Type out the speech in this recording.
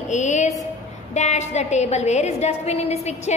Is dash the table. Where is dustbin in this picture?